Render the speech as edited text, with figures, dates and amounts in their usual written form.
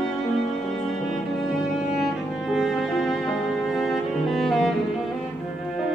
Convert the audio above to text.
(no speech)